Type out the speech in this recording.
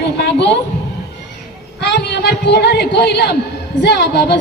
মাগো, আমি আমার পোলারে কইলাম, যা বাবা।